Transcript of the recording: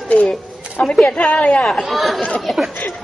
สี่เอาไม่เปลี่ยนท่าเลยอ่ะ